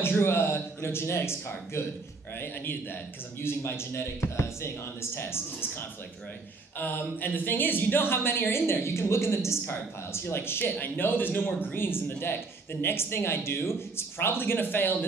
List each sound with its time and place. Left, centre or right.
0.0 s a man's voice: left
3.3 s a man's voice: left
6.8 s speech: left
10.8 s a man's voice: left